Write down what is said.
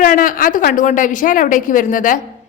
അപ്പോഴാണ് അത് കണ്ടുകൊണ്ട് വിശാൽ അവിടേക്ക് വരുന്നത്.